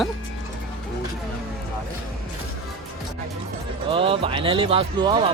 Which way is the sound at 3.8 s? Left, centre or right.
Centre.